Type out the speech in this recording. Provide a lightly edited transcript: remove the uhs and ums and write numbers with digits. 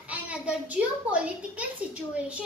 Another geopolitical situation.